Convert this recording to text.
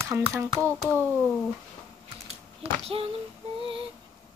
감상 go go.